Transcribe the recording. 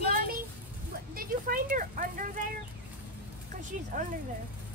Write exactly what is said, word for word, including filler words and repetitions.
Mommy, did you find her under there? Because she's under there.